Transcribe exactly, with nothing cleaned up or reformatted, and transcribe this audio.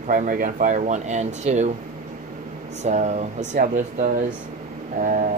Primary gunfire one and two. So let's see how this does. Uh,